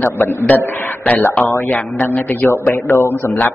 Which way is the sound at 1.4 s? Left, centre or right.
Left.